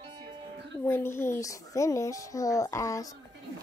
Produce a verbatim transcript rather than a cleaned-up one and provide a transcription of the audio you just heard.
When he's finished, he'll ask,